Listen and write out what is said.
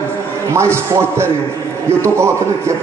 mais forte teremos. E eu estou colocando aqui, é